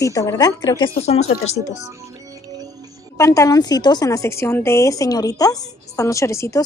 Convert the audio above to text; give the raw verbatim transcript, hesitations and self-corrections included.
¿Verdad? Creo que estos son los suétercitos. Pantaloncitos en la sección de señoritas. Están los chorecitos.